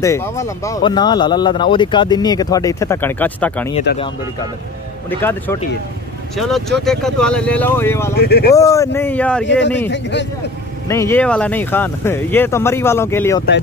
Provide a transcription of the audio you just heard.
बाबा लंबा। ओ ना लाल अल्लाह ना, ओदी कद इन्नी है कि थोड़े इत्थे तक आनी, कच्छ तक आनी है चाचा आमदो दी कद। ओदी कद छोटी है। चलो छोटे कद वाला ले लो, ये वाला। ओ नहीं यार, ये नहीं, नहीं ये वाला नहीं खान, ये तो मरी वालों के लिए होता है।